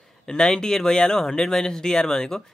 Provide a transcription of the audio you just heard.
98 भइहाल्यो। 100 minus DR भनेको।